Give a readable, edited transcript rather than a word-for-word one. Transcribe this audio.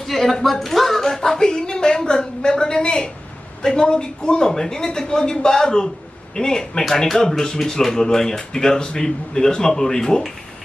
Enak banget. Wah, tapi ini membran ini teknologi kuno, men. Ini teknologi baru. Ini mechanical blue switch loh dua-duanya. 300 ribu, 350 ribu.